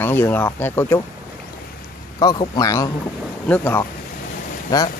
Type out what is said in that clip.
Vừa ngọt nha cô chú. Có khúc mặn, khúc nước ngọt. Đó.